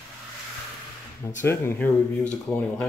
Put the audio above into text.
That's it, and here we've used a colonial